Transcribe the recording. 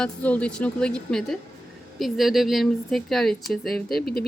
Rahatsız olduğu için okula gitmedi. Biz de ödevlerimizi tekrar edeceğiz evde. Bir de